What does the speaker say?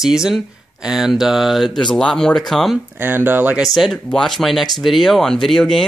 Season, and there's a lot more to come. And like I said, watch my next video on video games.